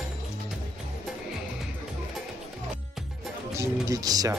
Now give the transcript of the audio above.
人力車。